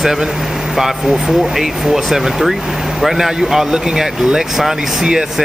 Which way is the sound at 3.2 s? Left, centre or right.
Centre.